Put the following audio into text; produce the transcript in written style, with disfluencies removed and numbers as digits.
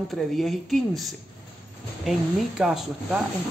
Entre 10 y 15. En mi caso está en